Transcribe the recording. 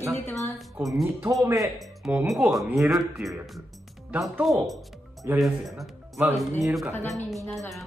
出てます。こう透明、もう向こうが見えるっていうやつだとやりやすいやな。まあ見えるからね。鏡見ながら。